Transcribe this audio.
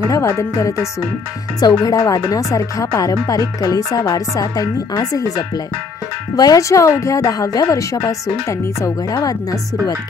वादन करत असून चौघडा वादनासारख्या पारंपरिक कलेचा वारसा त्यांनी आजही जपलाय. वयाच्या अवघ्या 10व्या वर्षापासून त्यांनी चौघडा वादनास सुरुवात.